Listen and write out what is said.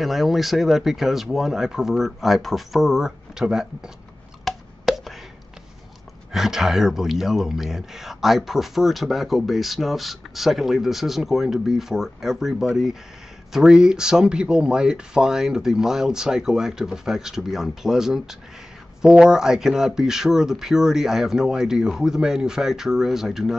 And I only say that because, one, I prefer tobacco. Terrible yellow, man. I prefer tobacco-based snuffs. Secondly, this isn't going to be for everybody. Three, some people might find the mild psychoactive effects to be unpleasant. Four, I cannot be sure of the purity. I have no idea who the manufacturer is. I do not